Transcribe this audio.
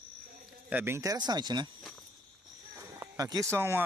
É bem interessante, né? Aqui são